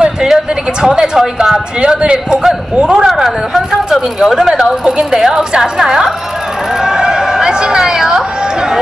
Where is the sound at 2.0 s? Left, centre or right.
Right.